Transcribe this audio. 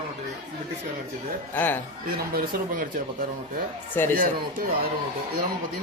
Note பிரிட்டிஷ்காரங்க அடிச்சது. இது நம்ம ரிசர்வ் பேங்க் அடிச்ச 10,000 நோட்டு. சரி. 5000 நோட்டு, 1000 நோட்டு. இதெல்லாம் பார்த்தீங்கன்னா.